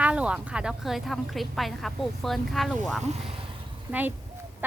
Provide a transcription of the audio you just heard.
ข้าหลวงค่ะเราเคยทำคลิปไปนะคะ ปลูกเฟิร์นข้าหลวง ใน